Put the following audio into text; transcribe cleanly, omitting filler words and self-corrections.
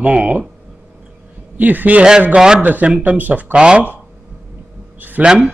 More. If he has got the symptoms of cough, phlegm.